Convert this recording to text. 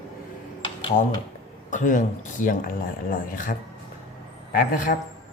พร้อมกับเครื่องเคียงอร่อยๆนะครับ แป๊บนะครับ